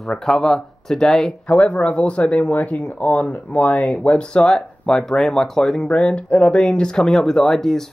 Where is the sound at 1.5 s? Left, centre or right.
Left.